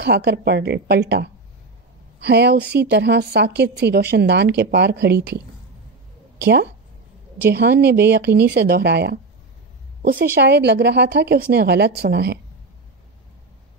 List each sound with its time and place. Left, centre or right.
0.0 s a woman's voice: right
6.4 s a woman's voice: right